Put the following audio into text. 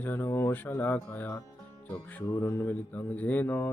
জনশলাকয়া চক্ষুরুন্মিলিতং येन।